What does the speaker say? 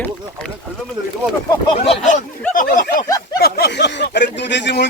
अरे तू देशी म्हणून.